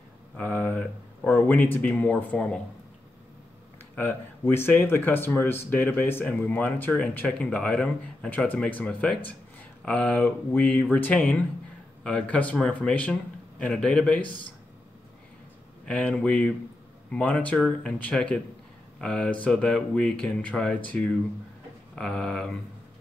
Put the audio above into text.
Or we need to be more formal. We save the customer's database and we monitor and checking the item and try to make some effect. We retain customer information in a database, and we monitor and check it so that we can try to